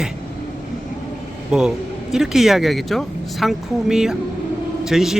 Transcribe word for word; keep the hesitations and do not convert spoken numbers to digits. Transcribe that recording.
뭐 이렇게 이야기하겠죠. 상품이 전시.